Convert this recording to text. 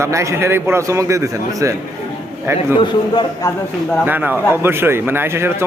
আপনি আইসা সেরাই পুরো চমক দিয়ে দিয়েছেন, বুঝছেন? একদম সুন্দর, কাজও সুন্দর। না না, অবশ্যই, মানে আইসা সেরা।